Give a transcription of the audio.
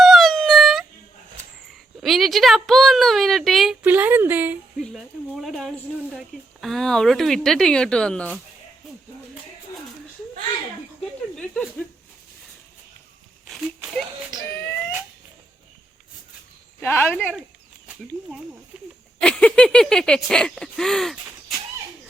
വന്ന് മീനുട്ടിയുടെ അപ്പ വന്നു. മീനുട്ടി, പിള്ളേരെന്തേ? പിള്ളേരെ മോളെ ഡാൻസിന് ഉണ്ടാക്കി. ആ, അവിടോട്ട് വിട്ടിട്ട് ഇങ്ങോട്ട് വന്നോ? രാവിലെ ഇറങ്ങി. മോളെ നോക്കുന്നു.